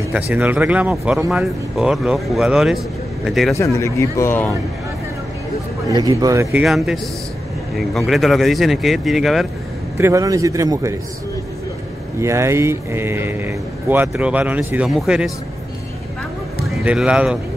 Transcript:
Está haciendo el reclamo formal por los jugadores, la integración del equipo, el equipo de Gigantes. En concreto lo que dicen es que tiene que haber 3 varones y 3 mujeres. Y hay 4 varones y 2 mujeres. Del lado.